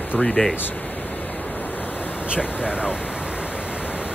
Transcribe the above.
3 days. Check that out.